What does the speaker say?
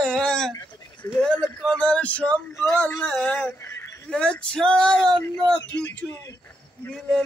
রেলকোনার সম্বলে, এছাড়া অন্য কিছু মিলে।